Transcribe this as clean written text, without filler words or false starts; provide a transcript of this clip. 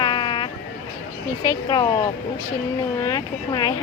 มีไส้กรอกลูกชิ้นเนื้อทุกไม้